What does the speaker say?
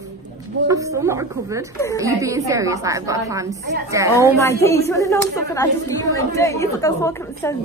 I'm still not recovered. Are you being serious? Like, I've got to climb stairs. Oh my days, you want to know something? I just the days. Like, I was walking up the stairs.